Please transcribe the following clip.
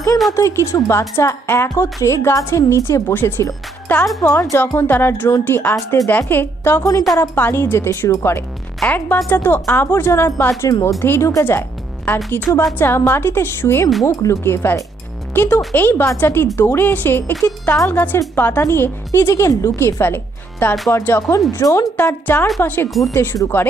আগের মতোই কিছু বাচ্চা একত্রে গাছের নিচে বসেছিল। তারপর যখন তারা ড্রোনটি আসতে দেখে তখনই তারা পালিয়ে যেতে শুরু করে। এক বাচ্চা তো আবর্জনার পাত্রের মধ্যেই ঢুকে যায়, আর কিছু বাচ্চা মাটিতে শুয়ে মুখ লুকিয়ে ফেলে। কিন্তু এই বাচ্চাটি দৌড়ে এসে একটি তাল গাছের পাতা নিয়ে নিজেকে লুকিয়ে ফেলে। তারপর যখন ড্রোন তার চারপাশে ঘুরতে শুরু করে।